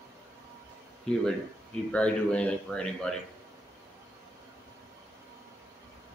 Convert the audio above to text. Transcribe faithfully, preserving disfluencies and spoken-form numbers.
He would, he'd probably do anything for anybody.